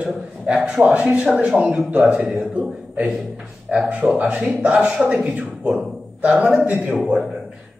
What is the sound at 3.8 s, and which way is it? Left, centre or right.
A man's voice, right.